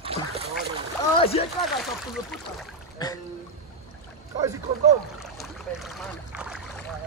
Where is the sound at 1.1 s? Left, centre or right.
Centre.